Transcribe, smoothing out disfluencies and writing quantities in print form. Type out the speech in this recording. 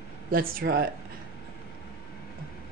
Let's try.